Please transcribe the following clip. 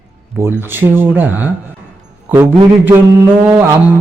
বলছে ওরা, কবির জন্য।